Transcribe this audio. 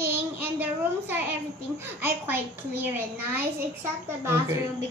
And the rooms are everything are quite clear and nice, except the bathroom.